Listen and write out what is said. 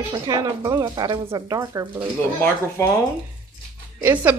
Different kind of blue. I thought it was a darker blue. Little microphone. It's a